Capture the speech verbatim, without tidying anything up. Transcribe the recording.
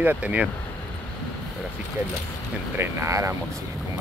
Tenían. Pero así que los entrenáramos y como.